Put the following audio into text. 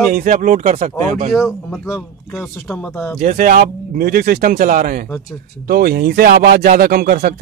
यहीं से अपलोड कर सकते हैं। ऑडियो मतलब क्या सिस्टम बताया? जैसे आप म्यूजिक सिस्टम चला रहे हैं, अच्छा, तो यहीं से आवाज़ ज़्यादा कम कर सकते।